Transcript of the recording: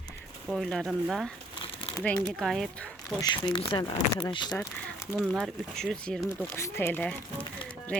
Boylarında. Rengi gayet hoş ve güzel arkadaşlar. Bunlar 329 TL.